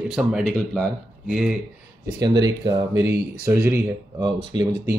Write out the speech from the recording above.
It's a medical plan. ये इसके अंदर एक मेरी सर्जरी है, उसके लिए मुझे 3